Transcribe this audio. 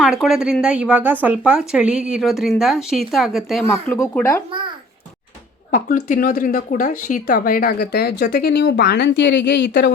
ಮಾಡ್ಕೊಳ್ಳೋದ್ರಿಂದ ಇವಾಗ ಸ್ವಲ್ಪ ಚಳಿ ಇರೋದ್ರಿಂದ ಶೀತ ಆಗುತ್ತೆ ಮಕ್ಳಿಗೂ ಕೂಡ. ಮಕ್ಕಳು ತಿನ್ನೋದ್ರಿಂದ ಕೂಡ ಶೀತ ಅವಾಯ್ಡ್ ಆಗುತ್ತೆ. ಜೊತೆಗೆ ನೀವು ಬಾಣಂತಿಯರಿಗೆ ಈ ಥರ.